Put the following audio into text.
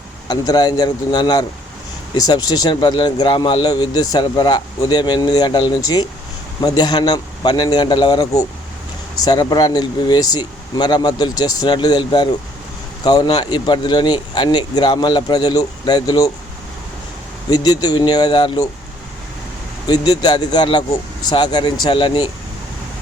అంతరాయం జరుగుతుందన్నారు. ఈ సబ్స్టేషన్ పరిధిలోని గ్రామాల్లో విద్యుత్ సరఫరా ఉదయం 8 గంటల నుంచి మధ్యాహ్నం 12 గంటల వరకు సరఫరా నిలిపివేసి మరమ్మతులు చేస్తున్నట్లు తెలిపారు. కావున ఈ పరిధిలోని అన్ని గ్రామాల ప్రజలు, రైతులు, విద్యుత్ వినియోగదారులు విద్యుత్ అధికారులకు సహకరించాలని.